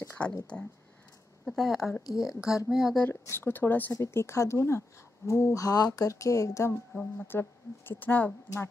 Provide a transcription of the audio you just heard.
खा लेता है, पता है। और ये घर में अगर इसको थोड़ा सा भी तीखा दूँ ना, वो हा करके एकदम मतलब कितना।